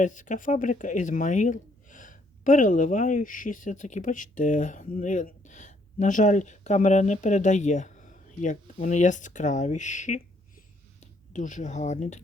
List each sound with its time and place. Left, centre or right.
0.0 s speech: left